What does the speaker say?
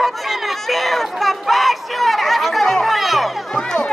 حميدتي وكباشي والعسكر كله.